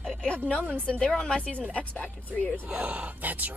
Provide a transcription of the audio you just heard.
I've known them since they were on my season of X Factor 3 years ago. That's